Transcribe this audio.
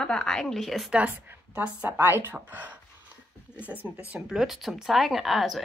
Aber eigentlich ist das das Sabai-Top. Das ist jetzt ein bisschen blöd zum Zeigen. Also